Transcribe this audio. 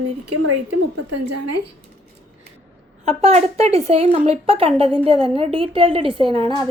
ഇരിക്കും. റേറ്റ് 35 ആണ്. അപ്പോൾ അടുത്ത ഡിസൈൻ നമ്മളിപ്പോൾ കണ്ടതിന്റെ തന്നെ ഡീറ്റെയിൽഡ് ഡിസൈനാണ്.